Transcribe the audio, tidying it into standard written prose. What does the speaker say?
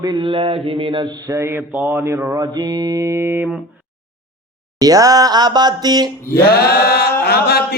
বিল্লাহি মিনাশ শাইতানির রাজিম। ইয়া আবাতি। ইয়া আবাতি।